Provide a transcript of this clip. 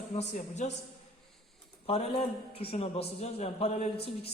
Nasıl yapacağız? Paralel tuşuna basacağız. Yani paralel için iki